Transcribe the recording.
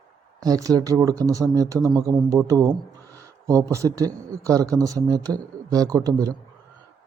Accelerator കൊടുക്കുന്ന സമയത്ത് നമുക്ക് മുമ്പോട്ട് പോകും, ഓപ്പോസിറ്റ് കറക്കുന്ന സമയത്ത് ബാക്കോട്ടും വരും.